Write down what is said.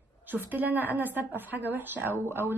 شفت لي أنا سابقه في حاجة وحشة أو.